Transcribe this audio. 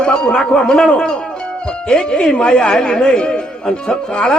બાપુ નાખવા મંડાણો, એકેય માયા હાલી નહીં. અને કાળા.